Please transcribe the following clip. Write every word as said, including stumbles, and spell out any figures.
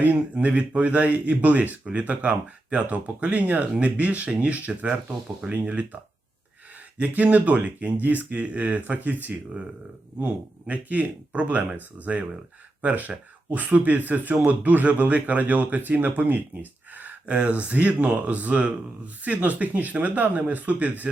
Він не відповідає і близько літакам п'ятого покоління, не більше, ніж четвертого покоління літак. Які недоліки індійські е, фахівці, е, ну, які проблеми заявили? Перше, у Су п'ятдесят сім дуже велика радіолокаційна помітність. Е, Згідно з, згідно з технічними даними, Су п'ятдесят